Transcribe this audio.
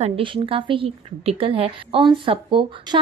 Condition काफी ही critical है और उन सबको।